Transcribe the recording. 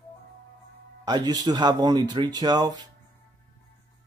I used to have only 3 shelves.